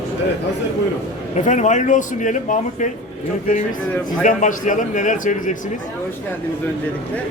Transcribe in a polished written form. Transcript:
Evet, hazır, buyurun. Efendim hayırlı olsun diyelim Mahmut Bey. Yönetmenimiz ederim. sizden başlayalım. Neler söyleyeceksiniz? Hoş geldiniz öncelikle.